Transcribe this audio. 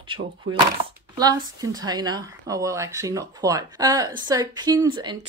Chalk wheels. Last container. Oh, well, actually not quite. So pins and